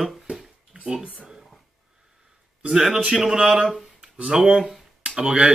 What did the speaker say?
Oh. Das ist eine Energy-Limonade. Sauer, aber geil.